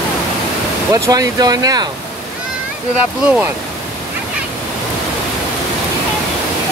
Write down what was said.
Which one are you doing now? Do that blue one.